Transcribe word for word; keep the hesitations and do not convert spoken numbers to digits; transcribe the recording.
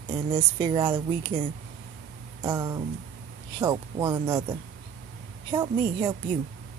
And let's figure out if we can, um, help one another. Help me, help you.